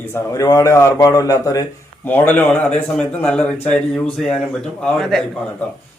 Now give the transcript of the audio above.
പീസാണ്. ഒരുപാട് ആർഭാടം ഇല്ലാത്തൊരു മോഡലുമാണ്. അതേ സമയത്ത് നല്ല റിച്ച് ആയിട്ട് യൂസ് ചെയ്യാനും പറ്റും. ആ ഒരു ടൈപ്പാണ് കേട്ടോ.